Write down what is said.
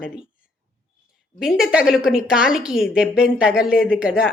అది బిందె తగులుకుని కాలికి దెబ్బేం తగల్లేదు కదా.